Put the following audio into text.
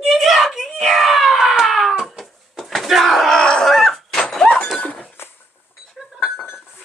Yeah!